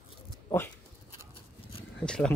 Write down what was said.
Ôi.